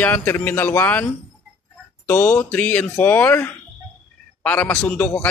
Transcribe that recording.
Terminal 1, 2, 3, and 4 para masundo ko kayo.